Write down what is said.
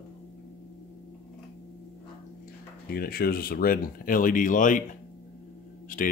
Unit shows us a red LED light.